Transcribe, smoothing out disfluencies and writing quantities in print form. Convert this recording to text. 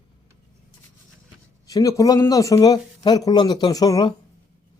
Şimdi kullanımdan sonra, her kullandıktan sonra.